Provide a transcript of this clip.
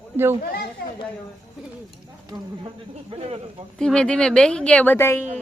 જો, ધીમે ધીમે બેસી ગયા બધા.